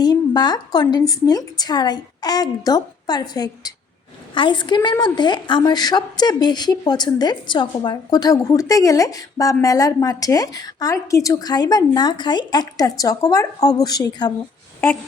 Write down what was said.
Cream বা condense milk ছাড়াই একদম পারফেক্ট। আইসক্রিমের মধ্যে আমার সবচেয়ে বেশি পছন্দের চকোবার। কোথাও ঘুরতে গেলে বা মেলার মাঠে আর কিছু খাই বা না খাই, একটা চকোবার অবশ্যই খাবো। এক।